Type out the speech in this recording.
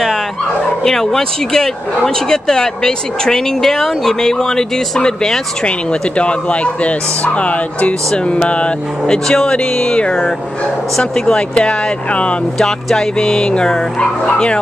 You know, once you get that basic training down, you may want to do some advanced training with a dog like this. Do some agility or something like that, dock diving, or, you know,